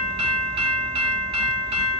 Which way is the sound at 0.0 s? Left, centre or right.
Right.